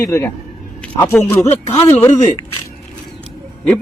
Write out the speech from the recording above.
இருக்கேன். அப்போ உங்களுக்குள்ள காதல் வருது.